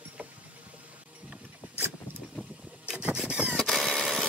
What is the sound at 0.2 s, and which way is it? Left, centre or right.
Vehicle, centre.